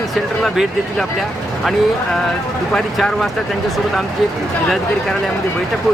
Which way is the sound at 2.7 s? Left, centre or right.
Centre.